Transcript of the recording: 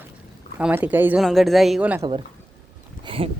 આમાંથી કઈ જુનાગઢ જાય એ કોને ખબર.